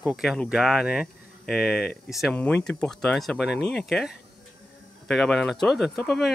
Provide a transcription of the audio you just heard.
Qualquer lugar, né? Isso é muito importante. A bananinha quer? Vou pegar a banana toda? Então pode pegar.